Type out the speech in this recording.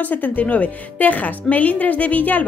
Tejas, Melindres de Villalba.